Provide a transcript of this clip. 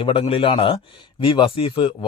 എന്നിവിടങ്ങളിലാണ് വി വസീഫ്.